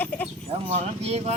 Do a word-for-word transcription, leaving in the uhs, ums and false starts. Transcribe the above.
เดี๋ยวหมวกน้ำพี่ก่อน.